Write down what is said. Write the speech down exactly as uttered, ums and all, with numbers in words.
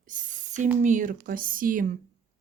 Сімірка, сім.